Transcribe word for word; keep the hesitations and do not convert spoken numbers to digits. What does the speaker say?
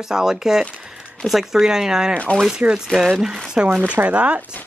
Salad kit. It's like three ninety-nine. I always hear it's good, so I wanted to try that.